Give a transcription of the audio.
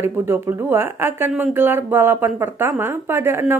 2022 akan menggelar balapan pertama pada 6